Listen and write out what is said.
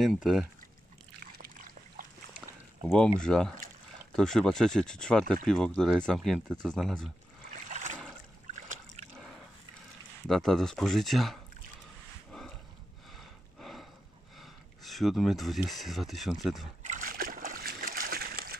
Zamknięte. Łomża. To już chyba trzecie czy czwarte piwo, które jest zamknięte, co znalazłem. Data do spożycia 7.20.2002.